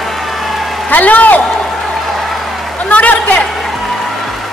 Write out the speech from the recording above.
Hello, ഒന്നുകൂടി ഒക്കെ.